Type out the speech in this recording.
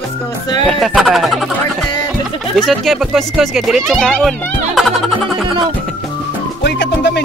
Sir. Imported. Lisod kay pagkuskos kay diretso kaon. No. Uy, katong gamay.